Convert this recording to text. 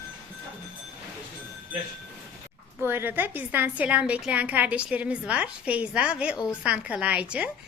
Bu arada bizden selam bekleyen kardeşlerimiz var. Feyza ve Oğuzhan Kalaycı.